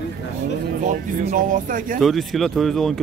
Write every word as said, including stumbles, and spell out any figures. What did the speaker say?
Sotdingizmi novvosni, aka? to'rt yuz kilo, to'rt yuz o'n.